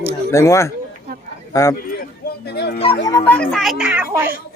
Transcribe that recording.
ได้งัว ครับ เจ้าอย่ามาเบิ่งสายตาข่อย